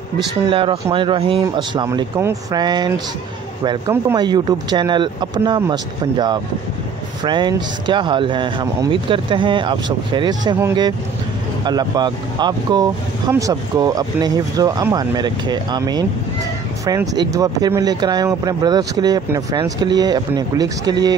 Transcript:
बिस्मिल्लाहिर्रहमानिर्रहीम। अस्सलाम वालेकुम friends, welcome to my YouTube channel अपना मस्त पंजाब। फ्रेंड्स, क्या हाल है? हम उम्मीद करते हैं आप सब खैरियत से होंगे। अल्लाह पाक आपको, हम सबको अपने हिफ्ज़ व अमान में रखे, आमीन। फ्रेंड्स, एक दफ़ा फिर मैं लेकर आया हूँ अपने ब्रदर्स के लिए, अपने फ्रेंड्स के लिए, अपने कुलीग्स के लिए।